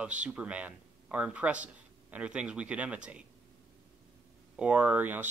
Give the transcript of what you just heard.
Superman are impressive and are things we could imitate. Or, you know,